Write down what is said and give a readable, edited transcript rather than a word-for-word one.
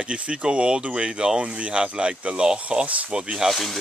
If we go all the way down, we have like the lachas, what we have in the